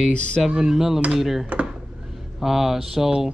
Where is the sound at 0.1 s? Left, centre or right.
Left.